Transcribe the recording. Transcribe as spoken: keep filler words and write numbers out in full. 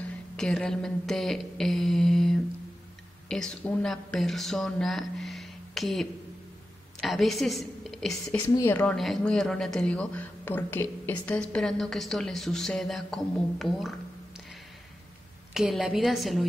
Que realmente eh, es una persona que a veces es, es muy errónea, es muy errónea, te digo, porque está esperando que esto le suceda como por que la vida se lo